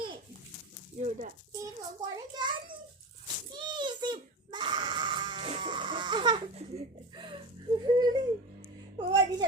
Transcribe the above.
อยู่ได้ มีของขวัญให้ฉัน20 บาท เพราะว่าดิฉัน